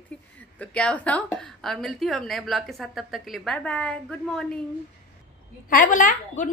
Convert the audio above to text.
तो क्या बताऊँ, और मिलती हूँ अब नए ब्लॉग के साथ, तब तक के लिए bye bye, good morning. हाय बोला, गुड।